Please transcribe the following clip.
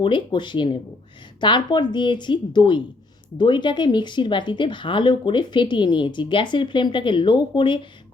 করে কষিয়ে নেব। তারপর দিয়েছি দই। দইটাকে মিক্সির বাটিতে ভালো করে ফেটিয়ে নিয়েছি। গ্যাসের ফ্লেমটাকে লো করে।